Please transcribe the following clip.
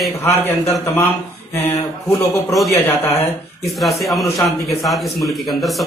एक हार के अंदर तमाम फूलों को परो दिया जाता है। इस तरह से अमन और शांति के साथ इस मुल्क के अंदर सब।